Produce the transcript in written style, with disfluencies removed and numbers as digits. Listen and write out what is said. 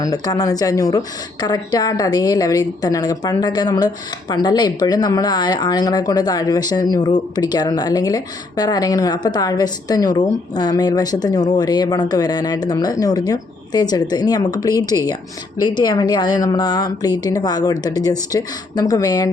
കാരണം എന്ന് വെച്ചാൽ ഞുറു കറക്റ്റായിട്ട് അതേ ലെവലിൽ തന്നെയാണ്. പണ്ടൊക്കെ നമ്മൾ, പണ്ടല്ല ഇപ്പോഴും നമ്മൾ ആണുങ്ങളെ കൊണ്ട് താഴ്വശം ഞുറു പിടിക്കാറുണ്ട്, അല്ലെങ്കിൽ വേറെ ആരെങ്കിലും. അപ്പോൾ താഴ്വശത്തെ ഞുറുവും മേൽവശത്തെ ഞുറുവും ഒരേ കണക്ക് വരാനായിട്ട് നമ്മൾ ഞൊറിഞ്ഞ് തേച്ചെടുത്ത് ഇനി നമുക്ക് പ്ലീറ്റ് ചെയ്യാം. പ്ലീറ്റ് ചെയ്യാൻ വേണ്ടി ആദ്യം നമ്മൾ ആ പ്ലീറ്റിന്റെ ഭാഗം എടുത്തിട്ട് ജസ്റ്റ് നമുക്ക് വേണ്ട.